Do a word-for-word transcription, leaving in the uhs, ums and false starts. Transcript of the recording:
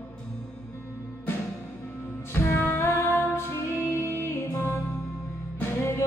잠시만. 내.